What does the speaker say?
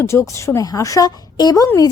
Jokes শুনে হাসা এবং।